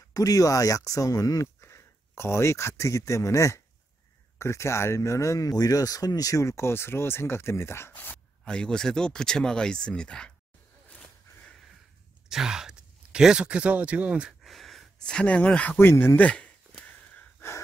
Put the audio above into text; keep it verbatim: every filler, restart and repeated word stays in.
뿌리와 약성은 거의 같기 때문에 그렇게 알면은 오히려 손쉬울 것으로 생각됩니다. 아, 이곳에도 부채마가 있습니다. 자, 계속해서 지금 산행을 하고 있는데.